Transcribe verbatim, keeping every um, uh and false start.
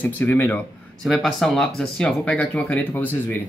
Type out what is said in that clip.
Assim pra você ver melhor. Você vai passar um lápis assim, ó. Vou pegar aqui uma caneta pra vocês verem.